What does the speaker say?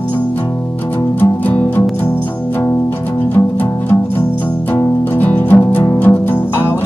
I